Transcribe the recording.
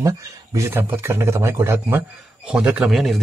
බීජ තැන්පත් කරන එක තමයි ගොඩක්ම හොඳ ක්‍රමය.